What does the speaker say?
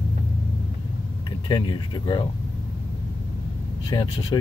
Continues to grow. San Cecilia.